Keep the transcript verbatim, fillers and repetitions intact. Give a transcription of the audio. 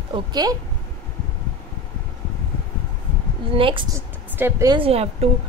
Okay. Next step is you have to